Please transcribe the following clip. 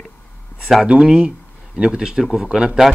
تساعدوني انكم تشتركوا في القناة بتاعتي.